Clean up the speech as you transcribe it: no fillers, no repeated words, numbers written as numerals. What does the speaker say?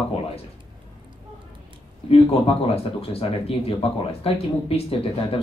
Pakolaiset. YK pakolaistatuksen saaneet kiintiöpakolaiset. Kaikki muut pisteytetään.